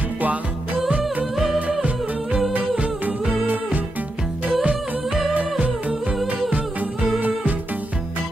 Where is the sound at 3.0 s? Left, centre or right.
Right.